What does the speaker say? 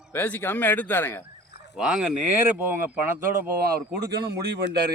பேசி கம்மியாக எடுத்து தரேங்க. வாங்க, நேரே போவாங்க, பணத்தோடு போவோம். அவர் கொடுக்கணும்னு முடிவு பண்ணிட்டாரு.